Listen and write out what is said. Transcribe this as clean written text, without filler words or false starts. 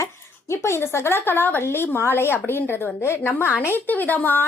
இப்போ இந்த சகலகலாவல்லி மாலை அப்படின்றது வந்து நம்ம அனைத்து விதமான